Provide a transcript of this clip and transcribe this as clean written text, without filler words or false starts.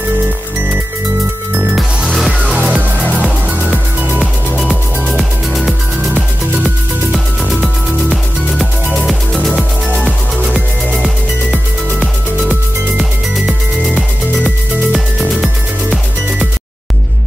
(no speech)